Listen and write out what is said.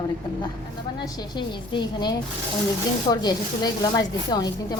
রান্নাবান্না শেষে দিয়ে এখানে অনেকদিন পর গ্যাসের চুলায় এগুলো মাছ দিছি, অনেকদিন।